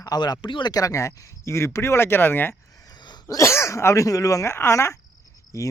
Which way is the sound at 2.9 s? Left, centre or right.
Left.